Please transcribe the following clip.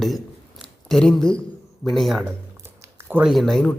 தெரிந்து வினையாடல். குறள் எண்.